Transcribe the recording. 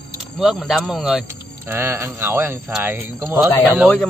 Muối ớt mình đâm mọi người. À, ăn ổi ăn xoài thì cũng có muối ớt. Chấm muối.